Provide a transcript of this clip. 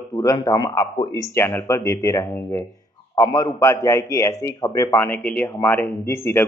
तुरंत हम आपको इस चैनल पर देते रहेंगे। अमर उपाध्याय की ऐसी ही खबरें पाने के लिए हमारे हिंदी सीरियल।